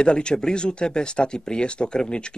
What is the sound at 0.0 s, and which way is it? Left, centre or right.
Speech, left.